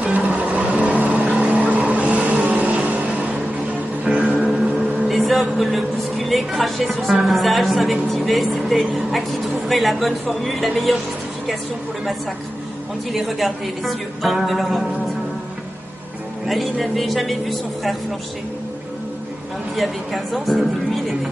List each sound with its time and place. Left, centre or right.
0.0 s vehicle: centre
4.0 s music: centre
5.0 s speech: centre
13.1 s a woman's voice: centre
16.4 s a woman's voice: centre
19.7 s a woman's voice: centre